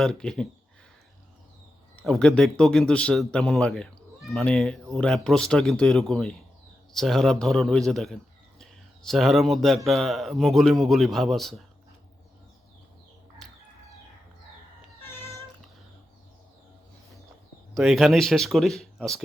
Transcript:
আর কি। ওকে দেখতেও কিন্তু তেমন লাগে, মানে ওর অ্যাপ্রোচটা কিন্তু এরকমই, চেহারার ধরন ওই যে দেখেন, চেহারার মধ্যে একটা মুগলি মুগলি ভাব আছে। তো এখানেই শেষ করি আজকে।